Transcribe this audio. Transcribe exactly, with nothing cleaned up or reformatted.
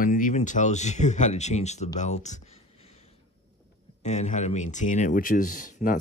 And it even tells you how to change the belt and how to maintain it, which is not